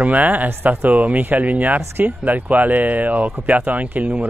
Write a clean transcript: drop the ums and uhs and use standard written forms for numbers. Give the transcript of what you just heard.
Per me è stato Michael Winiarski, dal quale ho copiato anche il numero